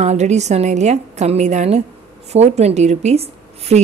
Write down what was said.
Already சொன்னேன் இல்லையா, கம்மி தான், 420 rupees free.